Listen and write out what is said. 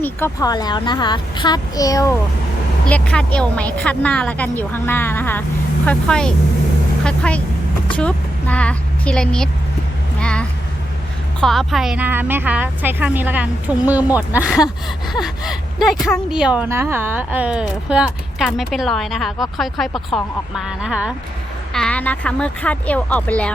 นี้ก็พอแล้วนะคะ คาดเอว เรียกคาดเอวไหมคาดหน้าแล้วกันอยู่ข้างหน้านะคะ ค่อยๆค่อยๆชุบนะคะ ทีละนิด นะคะ ขออภัยนะคะแม่คะใช้ข้างนี้แล้วกันถุงมือหมดนะคะ ได้ข้างเดียวนะคะเพื่อการไม่เป็นรอยนะคะ ก็ค่อยๆประคองออกมานะคะ นะคะ เมื่อคาดเอวออกไปแล้ว